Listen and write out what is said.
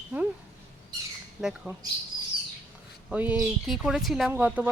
দেখো ওই কি করেছিলাম গত।